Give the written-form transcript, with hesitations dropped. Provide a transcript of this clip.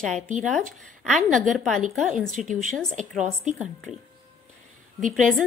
Panchayati Raj and Nagarpalika institutions across the country. The present